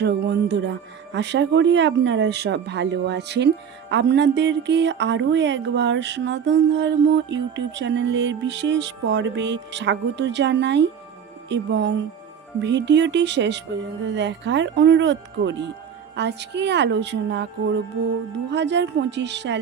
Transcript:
বন্ধুরা, আশা করি আপনারা সব ভালো আছেন। আপনাদেরকে আরও একবার সনাতন ধর্ম ইউটিউব চ্যানেলের বিশেষ পর্বে স্বাগত জানাই এবং ভিডিওটি শেষ পর্যন্ত দেখার অনুরোধ করি। আজকে আলোচনা করব 2025 সালে।